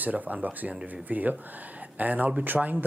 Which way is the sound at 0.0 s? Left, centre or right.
Right.